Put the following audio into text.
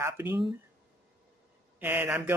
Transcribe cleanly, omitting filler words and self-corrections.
Happening, and I'm